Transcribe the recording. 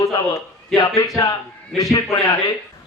पोहोचावं ही अपेक्षा निश्चितपणे आहे.